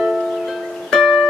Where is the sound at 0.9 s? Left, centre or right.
Centre.